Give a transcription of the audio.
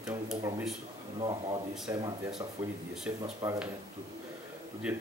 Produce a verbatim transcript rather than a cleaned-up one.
Tem um compromisso normal disso, é manter essa folha em dia. Sempre nós pagamos dentro do, do dia.